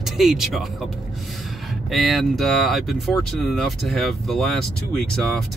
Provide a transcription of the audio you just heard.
Day job. And I've been fortunate enough to have the last 2 weeks off.